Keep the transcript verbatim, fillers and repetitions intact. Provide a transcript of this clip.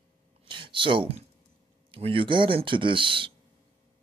So, when you got into this